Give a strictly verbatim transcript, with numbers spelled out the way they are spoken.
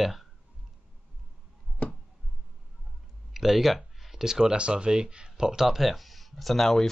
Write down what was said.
There you go. Discord S R V popped up here. So now we've